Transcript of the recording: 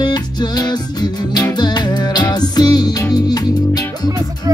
It's just you that I see.